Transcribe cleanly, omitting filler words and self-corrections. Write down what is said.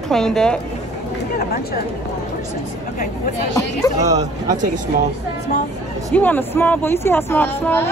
Cleaned up. We got a bunch of persons. Okay, what's that? I'll take a small. Small? You want a small boy? You see how small the small